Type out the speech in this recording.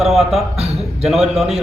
తర్వాత జనవరిలోని.